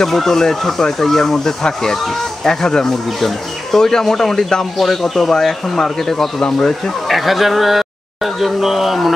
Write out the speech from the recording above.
বোতলে ছোট একটা ইয়ের মধ্যে থাকে আর কি, 1000 মুরগির জন্য। তো ওইটা মোটামুটি দাম পড়ে কত বা এখন মার্কেটে কত দাম রয়েছে? 1000-এর জন্য মনে